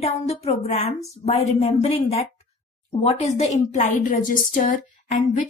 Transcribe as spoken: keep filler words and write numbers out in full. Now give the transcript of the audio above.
Down the programs by remembering that what is the implied register and which